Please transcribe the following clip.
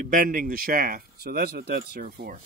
Bending the shaft. So that's what that's there for.